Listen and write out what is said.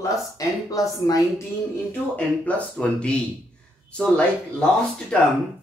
Plus n plus 19 into n plus 20. So like last term,